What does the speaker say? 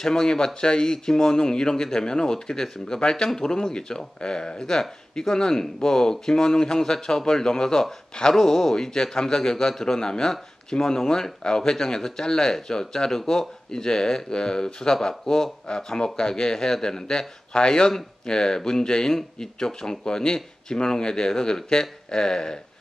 제명해봤자 이 김원웅 이런 게 되면은 어떻게 됐습니까? 말짱 도루묵이죠. 예, 그러니까 이거는 뭐 김원웅 형사처벌 넘어서 바로 이제 감사 결과 드러나면 김원웅을 회장에서 잘라야죠. 자르고 이제 수사받고 감옥 가게 해야 되는데 과연 문재인 이쪽 정권이 김원웅에 대해서 그렇게